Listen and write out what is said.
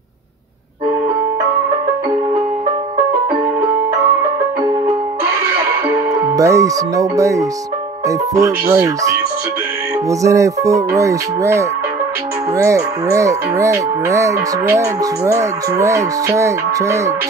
Bass, no bass. A foot race. Was in a foot race. Rack, rack, rack, rack, racks, racks, racks, racks, track, track.